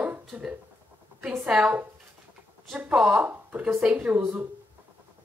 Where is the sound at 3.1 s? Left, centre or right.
Right.